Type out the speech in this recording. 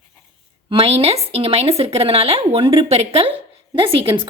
Minus, இங்கே minus இருக்கிறதுனால ஒன்று பெருக்கல் இந்த சீக்கன்.